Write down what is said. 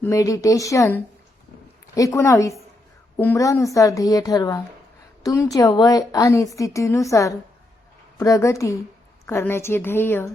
Meditation. 19. उमरानुसार ध्येय ठरवा. तुमच्या वय आणि स्थितीनुसार प्रगती करण्याचे ध्येय.